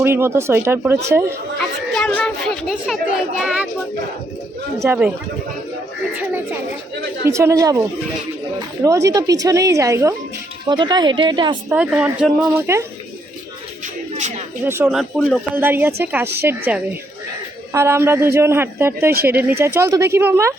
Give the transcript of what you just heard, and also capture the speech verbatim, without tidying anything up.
বুড়ির মতো সোয়েটার পরেছে। আজকে আমার ফ্রেন্ডের সাথে যাব। যাবে? পিছনে চলো। পিছনে যাব? রোজই তো পিছনেই যাই গো। কতটা হেঁটে হেঁটে আসতে হয় তোমার জন্য আমাকে। এই যে সোনারপুর লোকাল দাঁড়িয়ে আছে, কাজ সেট যাবে। আর আমরা দুজন হাঁটতে হাঁটতে ওই শেডের নিচে। চল তো দেখি মামা।